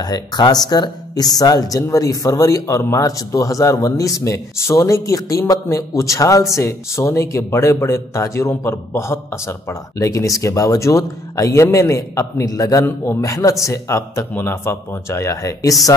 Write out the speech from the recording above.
है। खासकर इस साल जनवरी, फरवरी और मार्च 2019 में सोने की कीमत में उछाल से सोने के बड़े बड़े ताजिरों पर बहुत असर पड़ा, लेकिन इसके बावजूद IMA ने अपनी लगन और मेहनत से आप तक मुनाफा पहुंचाया है। इस साल।